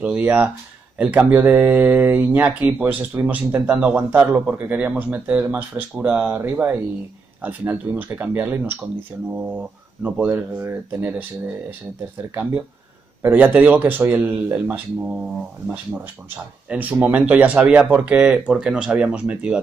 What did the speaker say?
Otro día el cambio de Iñaki, pues estuvimos intentando aguantarlo porque queríamos meter más frescura arriba y al final tuvimos que cambiarle y nos condicionó no poder tener ese tercer cambio. Pero ya te digo que soy el máximo responsable. En su momento ya sabía por qué nos habíamos metido.